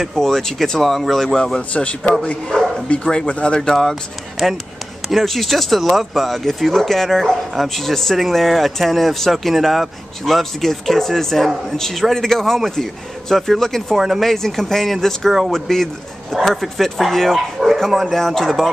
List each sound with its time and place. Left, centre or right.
0.0 s speech: centre
1.7 s speech: left
3.8 s speech: centre
13.9 s speech: centre
14.3 s speech: centre